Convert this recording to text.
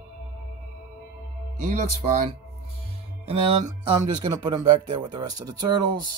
He looks fine. And then I'm just going to put him back there with the rest of the turtles.